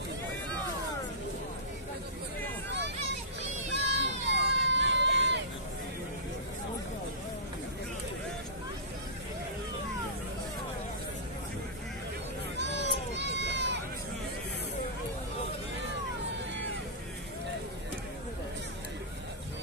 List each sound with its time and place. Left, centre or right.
3.7 s a sound: right
12.5 s children playing: right
13.1 s run: right